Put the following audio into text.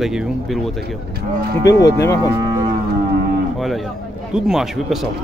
Aqui, um pelo outro aqui, ó. Um pelo outro, né, Marconi? Olha aí, ó. Tudo macho, viu, pessoal?